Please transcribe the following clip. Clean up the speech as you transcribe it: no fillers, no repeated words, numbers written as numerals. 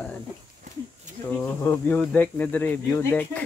So view deck ni diri, view deck.